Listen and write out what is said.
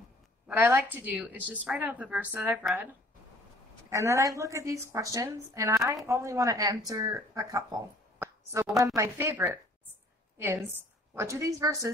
What I like to do is just write out the verse that I've read, and then I look at these questions, and I only want to answer a couple. So one of my favorites is, what do these verses